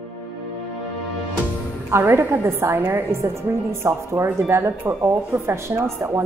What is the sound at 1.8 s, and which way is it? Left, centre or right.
Speech, right.